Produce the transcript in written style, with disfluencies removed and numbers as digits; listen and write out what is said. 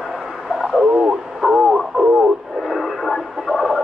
O, O, O.